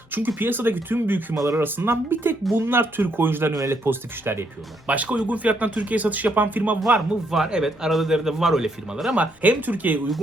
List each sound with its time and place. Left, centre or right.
0.1 s speech: right
3.5 s speech: right
3.8 s speech: right
4.9 s speech: centre
7.3 s a man's voice: centre
9.1 s speech: centre